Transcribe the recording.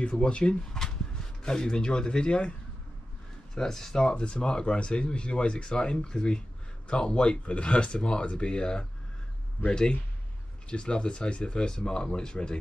You for watching. Hope you've enjoyed the video. So that's the start of the tomato growing season, which is always exciting because we can't wait for the first tomato to be ready. Just love the taste of the first tomato when it's ready.